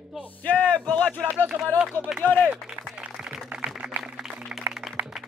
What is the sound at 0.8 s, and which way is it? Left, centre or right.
Speech, left.